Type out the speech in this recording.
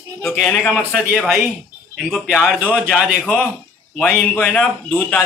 तो कहने का मकसद ये भाई, इनको प्यार दो, जहाँ देखो वहीं इनको है ना दूध डाल।